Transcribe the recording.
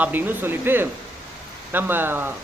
அப்படின்னு சொல்லிட்டு நம்ம